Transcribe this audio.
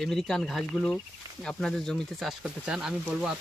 American ঘাসগুলো আপনাদের জমিতে চাষ করতে চান, আমি বলবো।